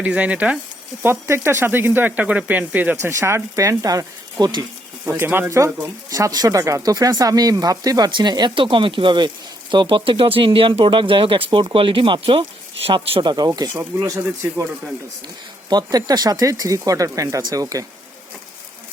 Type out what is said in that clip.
Design এটা। প্রত্যেকটার সাথে কিন্তু একটা করে প্যান্ট পেয়ে যাচ্ছেন, শার্ট, প্যান্ট আর কোটি। ওকে, মাত্র 700 টাকা। তো ফ্রেন্ডস, আমি ভাবতেই পারছি না এত কমে কিভাবে। তো প্রত্যেকটা হচ্ছে ইন্ডিয়ান প্রোডাক্ট, যাই হোক এক্সপোর্ট কোয়ালিটি, মাত্র 700 টাকা। ওকে, সবগুলোর সাথে three quarter pant আছে। প্রত্যেকটার সাথে three quarter pant আছে। ওকে।